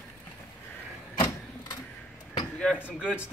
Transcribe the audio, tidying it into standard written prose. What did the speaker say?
We got some good stuff.